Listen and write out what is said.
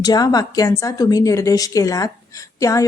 ज्या वाक्यांचा तुम्ही निर्देश केलात त्या.